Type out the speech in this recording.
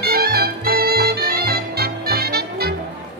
(no speech)